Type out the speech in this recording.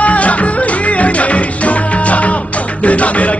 तू ही है मेरी शाम। मेरा।